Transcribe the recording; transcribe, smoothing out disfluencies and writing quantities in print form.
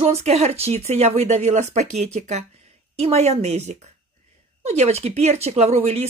Дижонской горчицы я выдавила с пакетика. И майонезик. Ну, девочки, перчик, лавровый лист.